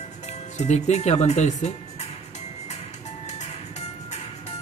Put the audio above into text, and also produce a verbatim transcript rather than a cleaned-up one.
सो देखते हैं क्या बनता है इससे।